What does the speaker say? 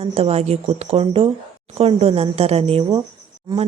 ಶಾಂತವಾಗಿ ಕೂತ್ಕೊಂಡು ನಂತರ ನೀವು.